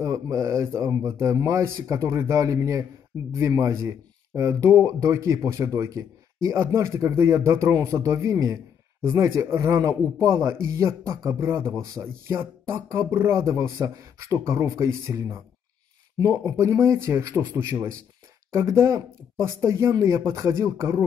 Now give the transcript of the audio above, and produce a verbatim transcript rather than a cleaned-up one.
Мазь, которую дали мне, две мази, до дойки и после дойки. И однажды, когда я дотронулся до вимени, знаете, рана упала, и я так обрадовался, я так обрадовался, что коровка исцелена. Но понимаете, что случилось? Когда постоянно я подходил к коровке,